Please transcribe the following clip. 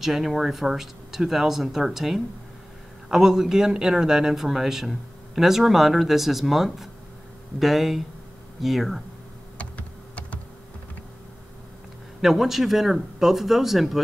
January 1st, 2013. I will again enter that information. And as a reminder, this is month, day, year. Now, once you've entered both of those inputs,